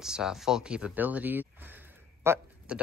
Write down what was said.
Its full capabilities, but the